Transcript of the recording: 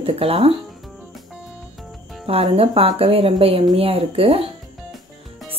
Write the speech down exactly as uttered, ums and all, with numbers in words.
எடுத்துக்கலாம். பாருங்கள், பார்க்கவே ரொம்ப எம்மியாக இருக்குது.